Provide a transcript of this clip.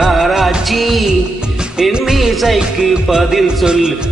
ஆராய்ச்சி என் மீசைக்கு பதில் சொல்.